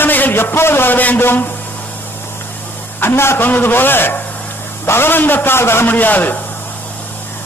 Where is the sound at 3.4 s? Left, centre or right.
Left.